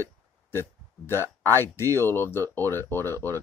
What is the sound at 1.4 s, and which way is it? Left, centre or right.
Speech, left.